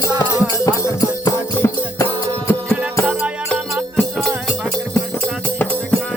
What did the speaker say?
काय, भाकर कष्टाचीच काय. शेळ्या चराया रानात जाय, भाकर कष्टाचीच काय.